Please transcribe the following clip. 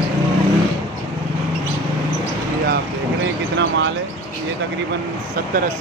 ये आप देख रहे हैं कितना माल है, ये तकरीबन 70-80।